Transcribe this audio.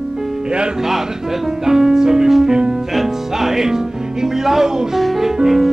Er wartet dann zur bestimmten Zeit im lauschigen.